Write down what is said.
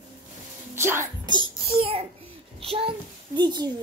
Can Diken. Can dikili.